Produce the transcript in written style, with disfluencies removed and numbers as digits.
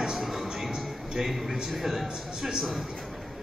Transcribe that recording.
The Longines, Jane Richard Phillips, Switzerland.